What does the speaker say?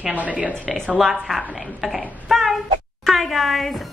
Channel video today, so lots happening. Okay, bye. Hi guys,